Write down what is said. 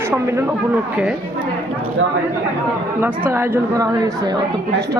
সম্মেলন উপলক্ষে নাস্তার আয়োজন করা হয়েছে অর্থ প্রতিষ্ঠা।